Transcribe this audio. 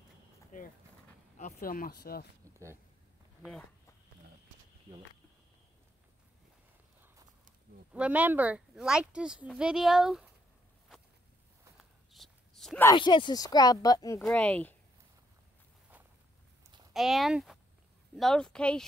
Here, I'll film myself. Okay. Yeah. All right. Kill it. Remember, like this video, smash that subscribe button gray, and notification.